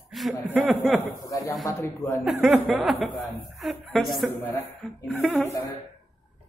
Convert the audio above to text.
Bukan yang 4 ribuan, bukan. Ini yang bermerek ini sekitar.